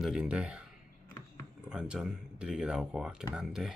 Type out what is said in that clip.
느린데 완전 느리게 나올 것 같긴 한데.